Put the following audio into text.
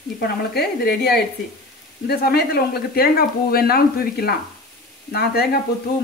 இப்போ நம்மளுக்கு இது ரெடி ஆயிடுச்சு. இந்த சமயத்தில் உங்களுக்கு தேங்காய் பூ வேணாலும் தூவிக்கலாம். நான் தேங்காய் பூ தூவ